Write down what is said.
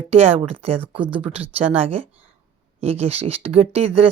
ಗಟ್ಟಿ ಆಗಿಬಿಡುತ್ತೆ ಅದು ಕುದ್ದುಬಿಟ್ರೆ ಚೆನ್ನಾಗಿ. ಈಗ ಇಷ್ಟು ಗಟ್ಟಿ ಇದ್ದರೆ.